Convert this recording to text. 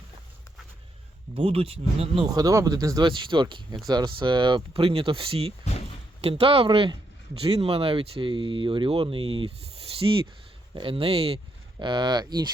Будуть, ну, ходова буде не з 24-ки, як зараз прийнято всі. Кентаври, Джинма навіть, і Оріон, і всі Енеї, інші.